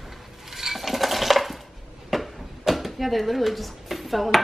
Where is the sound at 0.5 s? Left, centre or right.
Centre.